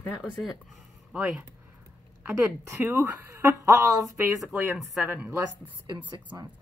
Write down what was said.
That was it. Boy, I did 2 hauls basically in 6 months.